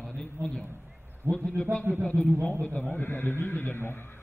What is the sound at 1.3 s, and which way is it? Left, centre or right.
Speech, right.